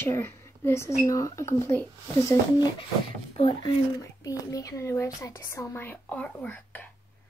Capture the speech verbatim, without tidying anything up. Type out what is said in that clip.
Sure, this is not a complete decision yet, but I might be making a new website to sell my artwork.